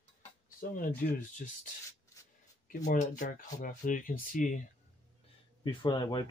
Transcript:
So what I'm going to do is just get more of that dark color off so you can see before I wiped.